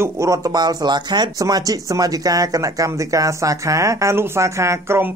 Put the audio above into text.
រដ្ឋបាលសាលាខេត្ត សមាជិកសមាជិកាគណៈកម្មាធិការសាខា អនុសាខា ក្រុម។